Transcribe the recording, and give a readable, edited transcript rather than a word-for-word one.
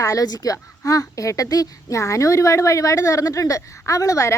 ആലോചിക്കുക. ആ ഏട്ടത്തി, ഞാനും ഒരുപാട് വഴിപാട് തീർന്നിട്ടുണ്ട്. അവൾ വരാൻ.